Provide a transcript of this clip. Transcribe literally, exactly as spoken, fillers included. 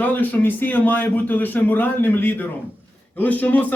Вважали, що Месія має бути лише моральним лідером. І ось чому.